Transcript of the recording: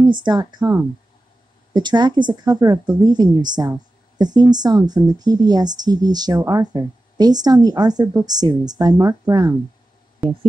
Genius.com. The track is a cover of Believe in Yourself, the theme song from the PBS TV show Arthur, based on the Arthur book series by Marc Brown.